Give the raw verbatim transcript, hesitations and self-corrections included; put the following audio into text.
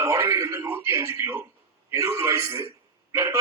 Body weight வந்து நூத்தி அஞ்சு கிலோ, எழுபது வயசு. பிளட்.